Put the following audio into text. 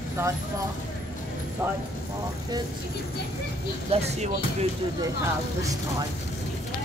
Night market. Let's see what food do they have this time.